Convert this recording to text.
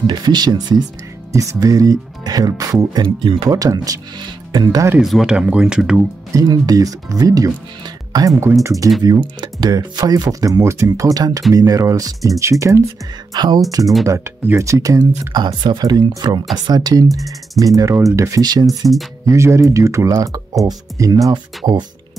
Deficiencies is very helpful and important. And that is what I'm going to do in this video. I am going to give you the 5 of the most important minerals in chickens, how to know that your chickens are suffering from a certain mineral deficiency, usually due to lack of enough of